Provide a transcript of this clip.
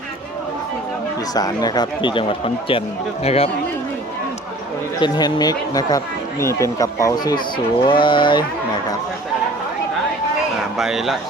อีสานนะครับ ที่จังหวัดขอนแก่นนะครับ เป็น handmade นะครับ นี่เป็นกระเป๋าสวยๆนะครับ ใบละ